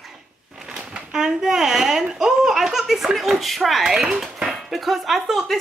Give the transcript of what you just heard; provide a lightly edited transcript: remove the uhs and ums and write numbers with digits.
And then, oh, I got this little tray because I thought this